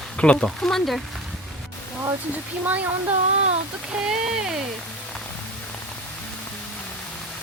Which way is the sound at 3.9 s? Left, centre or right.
Centre.